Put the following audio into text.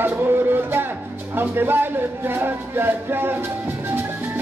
Alborotar, aunque baile cha, cha, cha.